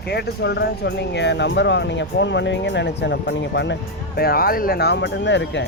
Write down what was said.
கேட்டு சொல்கிறேன்னு சொன்னீங்க, நம்பர் வாங்கினீங்க, ஃபோன் பண்ணுவீங்கன்னு நினச்சேன். இப்போ நீங்கள் பண்ண, இப்போ ஆள் இல்லை, நான் மட்டும்தான் இருக்கேன்.